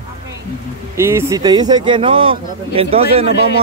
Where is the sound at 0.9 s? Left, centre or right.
Centre.